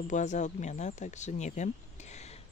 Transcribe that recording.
Była za odmiana, także nie wiem.